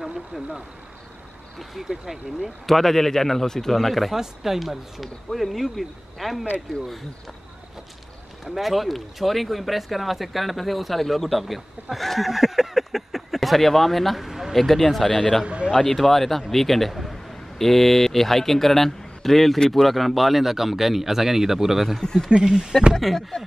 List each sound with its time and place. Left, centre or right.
2.6 s a man's voice: centre
3.7 s speech: centre
4.1 s speech: centre
8.5 s speech: centre
12.3 s a sound: centre
14.5 s speech: centre
15.0 s speech: left
15.4 s a man's voice: right
15.8 s a man's voice: centre
22.0 s speech: left
22.3 s speech: right
22.9 s a man's voice: centre